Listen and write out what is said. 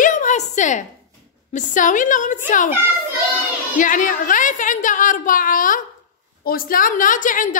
هسه متساويين لو ما متساويين؟ يعني غيث عنده 4 وسلام ناجي عنده.